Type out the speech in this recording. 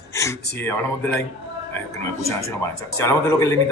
Si hablamos de la... Que no me escuchan así, no van a echar. Si hablamos de lo que es la imitación.